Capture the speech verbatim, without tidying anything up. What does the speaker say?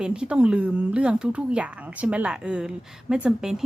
เป็นที่ต้องลืมเรื่องทุกๆอย่างใช่ไหมล่ะเออไม่จำเป็นที่